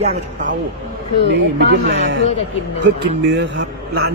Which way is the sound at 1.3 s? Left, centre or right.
Right.